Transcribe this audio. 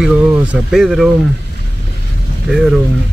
Amigos, a Pedro. Pedro.